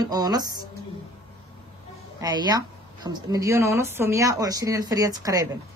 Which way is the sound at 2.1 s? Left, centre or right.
Centre.